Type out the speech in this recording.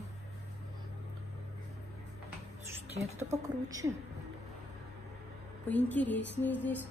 Слушайте, это покруче. Поинтереснее здесь.